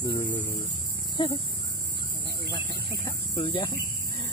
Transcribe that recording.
Lho. Enak iwak. Ya.